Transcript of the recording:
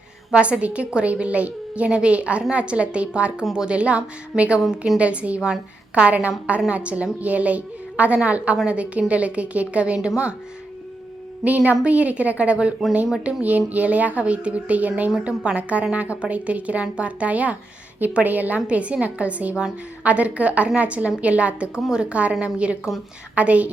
வசதிக்கு குறைவில்லை. எனவே அருணாச்சலத்தை பார்க்கும் போதெல்லாம் மிகவும் கிண்டல் செய்வான். காரணம், அருணாச்சலம் ஏழை. அதனால் அவனது கிண்டலுக்கு கேட்க வேண்டுமா? நீ நம்பியிருக்கிற கடவுள் உன்னை மட்டும் ஏன் ஏழையாக வைத்துவிட்டு என்னை மட்டும் பணக்காரனாக படைத்திருக்கிறான் பார்த்தாயா? இப்படியெல்லாம் பேசி நக்கல் செய்வான். அதற்கு அருணாச்சலம் எல்லாத்துக்கும் ஒரு காரணம் இருக்கும், அதை